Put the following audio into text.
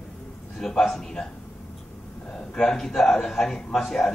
Selepas inilah. Kerana kita ada hanya masih ada.